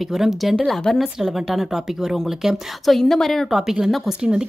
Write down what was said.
வரும், general awareness ரெலவெண்ட்டான topic வரும் உங்களுக்கு. ஸோ இந்த மாதிரியான டாப்பிக்ல தான் கொஸ்டின் வந்து.